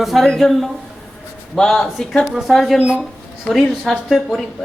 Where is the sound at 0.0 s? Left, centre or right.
Centre.